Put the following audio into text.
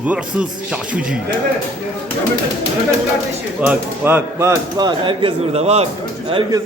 Versus Şaşuci. Bak bak bak bak, herkes burada bak. Herkes.